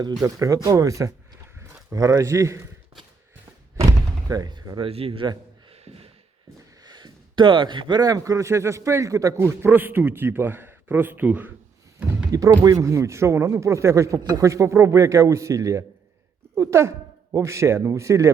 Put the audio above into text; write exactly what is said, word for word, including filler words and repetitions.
Я тут вже приготовився. В гаражі. Цей, в гаражі вже. Так, беремо, коротше, цю шпильку таку просту, типа, просту. І пробуємо гнути. Що воно? Ну, просто я хоч, поп- хоч попробую, яке усилие. Ну та, взагалі, ну, усилие.